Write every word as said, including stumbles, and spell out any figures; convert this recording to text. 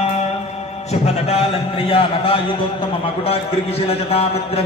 శుభనటాలంక్రియా నటాయుధోత్తమ మకుటాగ్రికిశిల జటామద్ర.